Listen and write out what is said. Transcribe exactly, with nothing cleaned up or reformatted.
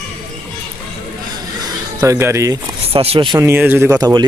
তাই গাড়ি সাসপেনশন নিয়ে যদি কথা বলি।